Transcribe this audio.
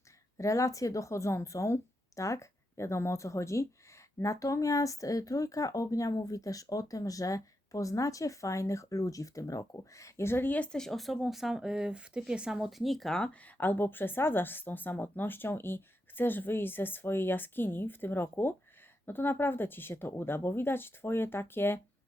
Relację dochodzącą, tak? Wiadomo, o co chodzi. Natomiast trójka ognia mówi też o tym, że poznacie fajnych ludzi w tym roku. Jeżeli jesteś osobą w typie samotnika albo przesadzasz z tą samotnością i chcesz wyjść ze swojej jaskini w tym roku, no to naprawdę Ci się to uda, bo widać Twoje takie